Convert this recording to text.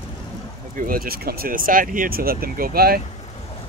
Maybe we'll just come to the side here to let them go by.